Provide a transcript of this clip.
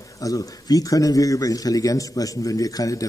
Also wie können wir über Intelligenz sprechen, wenn wir keine